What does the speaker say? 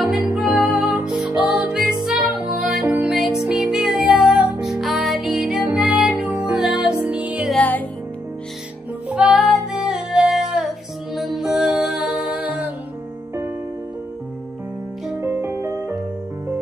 And grow old with someone who makes me feel young. I need a man who loves me like my father loves my mom.